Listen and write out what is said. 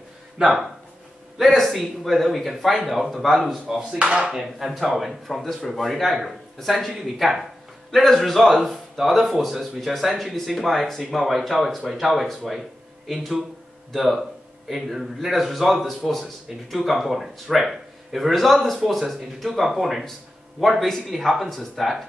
Now, let us see whether we can find out the values of sigma n and tau n from this free body diagram. Essentially, we can. Let us resolve the other forces, which are essentially sigma x, sigma y, tau xy, tau xy, let us resolve these forces into two components, right? If we resolve these forces into two components, what basically happens is that